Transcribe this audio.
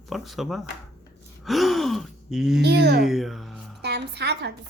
바로 써봐. 이야. 그다음 4 더하기.